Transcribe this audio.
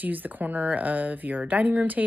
Use the corner of your dining room table.